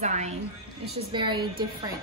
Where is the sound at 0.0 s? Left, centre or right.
Right.